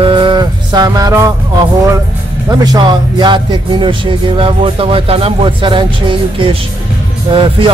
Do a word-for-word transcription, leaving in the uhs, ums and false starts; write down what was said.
számára, ahol nem is a játék minőségével volt a baj, nem volt szerencséjük, és fiatal.